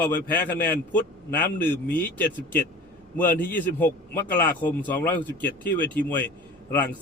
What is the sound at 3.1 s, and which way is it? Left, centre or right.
A man's voice, centre.